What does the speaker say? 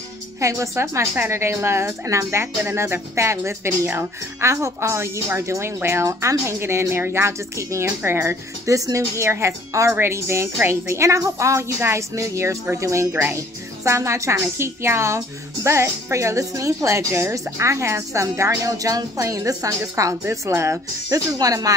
Hey, what's up, my Saturday loves? And I'm back with another fabulous video. I hope all you are doing well. I'm hanging in there. Y'all just keep me in prayer. This new year has already been crazy, and I hope all you guys' New Year's were doing great. So I'm not trying to keep y'all, but for your listening pleasures, I have some Darnell Jones playing. This song is called This Love. This is one of my